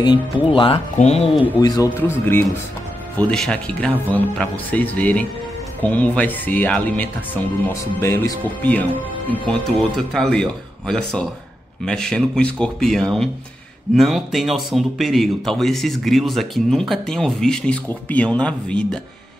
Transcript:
Pular como os outros grilos. Vou deixar aqui gravando para vocês verem como vai ser a alimentação do nosso belo escorpião. Enquanto o outro tá ali, ó. Olha só, mexendo com o escorpião, não tem noção do perigo. Talvez esses grilos aqui nunca tenham visto um escorpião na vida.